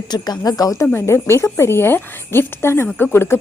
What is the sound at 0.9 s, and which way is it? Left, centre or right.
A woman's voice, left.